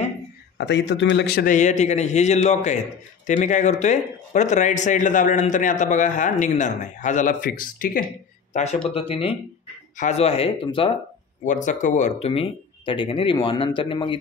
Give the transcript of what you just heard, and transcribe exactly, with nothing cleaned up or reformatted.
आता इथं तुम्ही लक्ष द्या, या ठिकाणी हे जे लॉक आहेत ते मी काय करतोय, परत राईट साईडला दाबल्यानंतर आता बघा हा निघणार नाही, हा झाला फिक्स. ठीक आहे, तर अशा पद्धतीने हा जो आहे तुमचा वरचा कवर तुम्ही त्या ठिकाणी रिमूव्ह, नंतर मग.